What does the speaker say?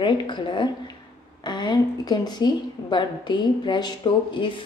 Red color, and you can see, but the brush stroke is